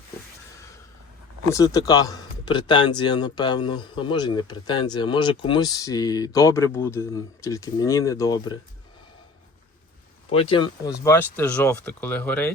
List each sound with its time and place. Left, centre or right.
1.5 s speech: centre
10.2 s speech: centre